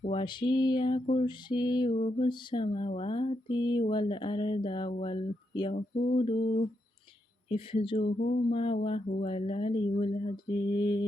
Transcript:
ওয়াসিআ কুরসিয়্যুহুস সামাওয়াতি ওয়াল আরদা ওয়া ইয়াউদুহু হিফযুহুমা ওয়া হুয়াল আলিয়্যুল আযীম।